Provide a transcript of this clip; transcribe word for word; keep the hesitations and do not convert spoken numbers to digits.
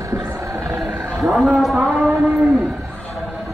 Ganga Tani.